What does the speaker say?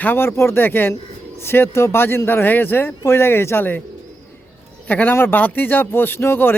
খাবার পর দেখেন সে তো বাজিন্দার হয়ে গেছে, পড়ে গেছে চালে। এখন আমার বাতি যা প্রশ্ন করে।